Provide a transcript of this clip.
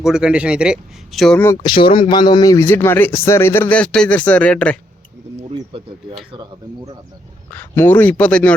Good condition ಐತ್ರಿ. ಶೋರೂಮ್ಗೆ ಬಂದು ಒಮ್ಮೆ ವಿಸಿಟ್ ಮಾಡಿರಿ. ಸರ್, ಇದ್ರದ್ದು ಎಷ್ಟು ಐತ್ರಿ ಸರ್ ರೇಟ್ ರೀ? ಇದು 3.28, 2013, 14. 3.25.